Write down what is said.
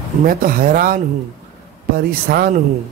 मैं तो हैरान हूँ, परेशान हूँ।